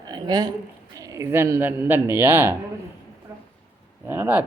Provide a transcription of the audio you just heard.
எங்கே இது இந்த எண்ணெயா? என்னடா?